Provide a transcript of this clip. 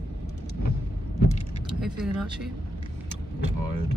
How you feeling, Archie? Tired.